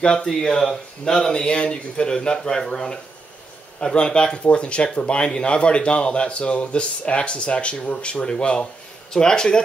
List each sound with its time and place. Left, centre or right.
0.0 s speech: centre